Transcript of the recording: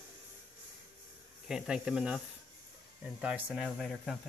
Can't thank them enough. And Thyssen Elevator Company.